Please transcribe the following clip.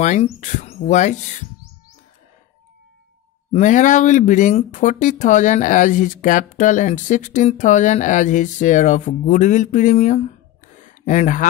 Point wise, Mehra will bring 40,000 as his capital and 16,000 as his share of goodwill premium, and